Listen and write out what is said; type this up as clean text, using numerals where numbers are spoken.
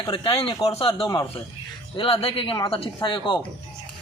করে কাহিনী করছে আর দৌ মারছে। এলা দেখে কি মাথা ঠিক থাকে কও?